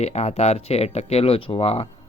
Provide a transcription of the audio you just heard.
આધાર છે એ ટકેલો જોવા.